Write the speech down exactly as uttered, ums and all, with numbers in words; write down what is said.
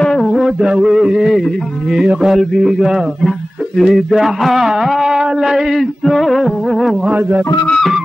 Dawee qalbiga idaxaalaysto.